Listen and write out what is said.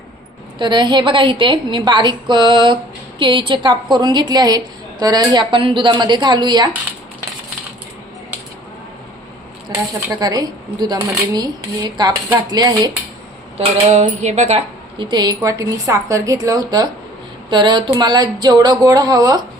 तर हे बघा, इथे मी बारीक केळीचे काप करून घेतले आहेत. तर हे आपण दुधामध्ये घालूया. तर अशा प्रकारे दुधामध्ये मी हे काप घातले आहेत. तर हे बघा, इथे एक वाटी मी साखर घेतलं होतं. तर तुम्हाला जेवढं गोड हवं.